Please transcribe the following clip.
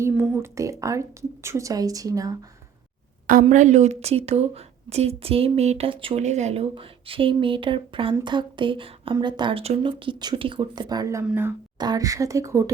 এই মুহূর্তে আর কিচ্ছু চাইছি না। আমরা লজ্জিত যে যে মেয়েটা চলে গেল সেই মেয়েটার প্রাণ থাকতে আমরা তার জন্য কিচ্ছুটি করতে পারলাম না। তার সাথে ঘটে।